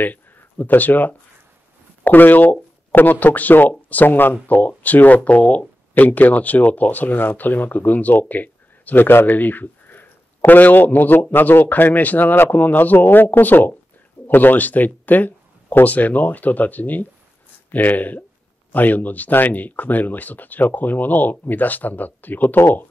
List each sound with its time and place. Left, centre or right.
0.0 s speech: left